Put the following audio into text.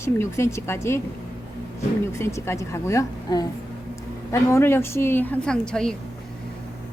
16cm까지 가고요. 예. 그다음에 오늘 역시 항상 저희